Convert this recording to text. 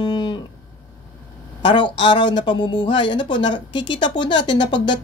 araw-araw na pamumuhay. Ano po, nakikita po natin na pagdating